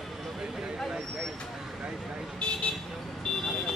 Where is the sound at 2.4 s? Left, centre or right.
Left.